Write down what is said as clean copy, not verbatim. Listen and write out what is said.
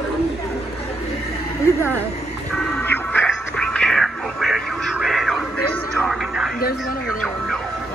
Look at that. You best be careful where you tread on this dark night. There's one over there.